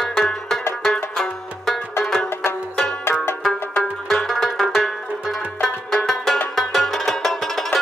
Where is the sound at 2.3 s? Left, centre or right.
Left.